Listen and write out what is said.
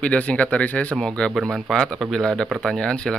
Video singkat dari saya, semoga bermanfaat. Apabila ada pertanyaan, silahkan.